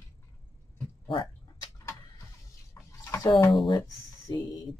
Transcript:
Right. So let's see.